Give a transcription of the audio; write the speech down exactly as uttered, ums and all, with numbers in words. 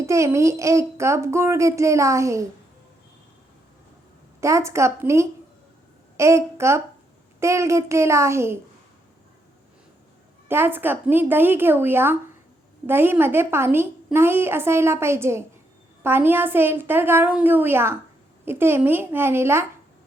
इथे मी एक कप गूळ घेतलेला आहे. त्याच कपनी एक कप तेल घेतलेलं आहे. त्याच कपनी दही घेऊया. दहीमध्ये पाणी नाही असायला पाहिजे. पाणी असेल तर गाळून घेऊया. इथे मी व्हॅनिला.